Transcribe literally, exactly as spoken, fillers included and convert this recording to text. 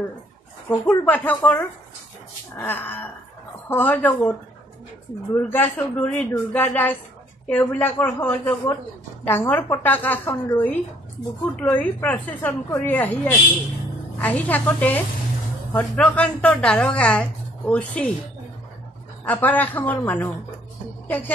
গকুল পাঠকৰ সহযোগত, দুৰ্গা চৌধুৰী, দুৰ্গা দাস, তেওঁবিলাকৰ সহযোগত ডাঙৰ পতাকাখন লৈ বুকুত লৈ প্ৰচেছন কৰি আহি আছোঁ। আহি থাকোঁতে ভদ্ৰকান্ত দাৰগাই, অ' চি, আপাৰ আসামৰ মানুহ, তেখেত।